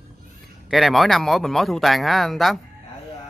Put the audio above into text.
Cây này mỗi năm mỗi mình mỗi thu tàn hả anh Tám?